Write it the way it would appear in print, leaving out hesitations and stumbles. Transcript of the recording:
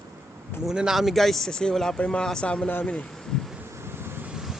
Muna na kami guys kasi wala pa yung mga kasama namin eh.